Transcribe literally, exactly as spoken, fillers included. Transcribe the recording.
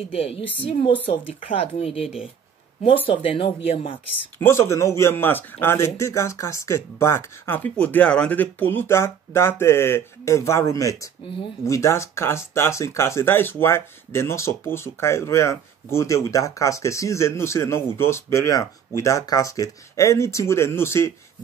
There, you see most of the crowd when they there, most of them not wear masks. Most of them not wear mask, and they take that casket back, and people there around, they, they pollute that that uh, environment mm-hmm. with that cast, that same casket. That is why they're not supposed to carry am go there with that casket. Since they know say they not will just bury am with that casket. Anything wey they know say.